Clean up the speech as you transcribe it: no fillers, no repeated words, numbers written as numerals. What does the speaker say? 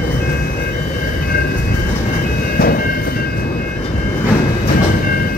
(no speech)